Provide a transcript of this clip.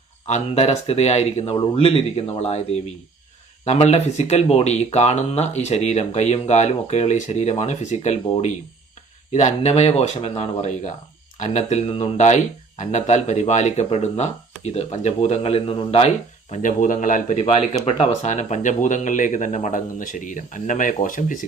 അന്തരസ്ഥിതയായിരിക്കുന്നവൾ, ഉള്ളിലിരിക്കുന്നവളായ ദേവി. നമ്മളുടെ physical body, ഈ കാണുന്ന ഈ ശരീരം, കയ്യും കാലും ഒക്കെയുള്ള ഈ ശരീരമാണ് ഫിസിക്കൽ ബോഡി. ഇത് അന്നമയ കോശം എന്നാണ് പറയുക. അന്നത്തിൽ നിന്നുണ്ടായി അന്നത്താൽ പരിപാലിക്കപ്പെടുന്ന ഇത് പഞ്ചഭൂതങ്ങളിൽ നിന്നുണ്ടായി പഞ്ചഭൂതങ്ങളാൽ പരിപാലിക്കപ്പെട്ട അവസാനം പഞ്ചഭൂതങ്ങളിലേക്ക് തന്നെ മടങ്ങുന്ന ശരീരം, അന്നമയ കോശം.